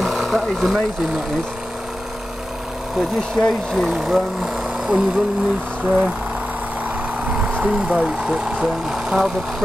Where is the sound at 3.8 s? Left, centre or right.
Centre.